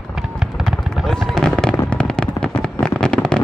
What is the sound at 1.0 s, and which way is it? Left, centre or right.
Fireworks, centre.